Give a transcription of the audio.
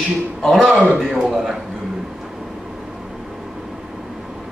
Ana örneği olarak görülüyor.